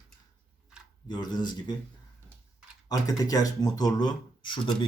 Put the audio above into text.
Gördüğünüz gibi. Arka teker motorlu. Şurada bir